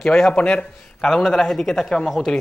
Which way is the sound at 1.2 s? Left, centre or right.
Centre.